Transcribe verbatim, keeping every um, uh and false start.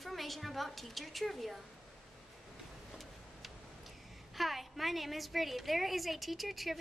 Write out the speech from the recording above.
Information about teacher trivia. Hi, my name is Brittany. There is a teacher trivia.